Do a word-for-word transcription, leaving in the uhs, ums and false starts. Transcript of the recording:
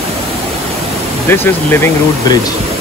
This is Living Root Bridge.